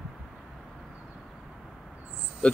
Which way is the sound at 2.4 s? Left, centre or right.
Left.